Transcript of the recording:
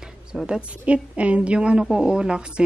So, that's it. And yung ano ko, oh, Luxen.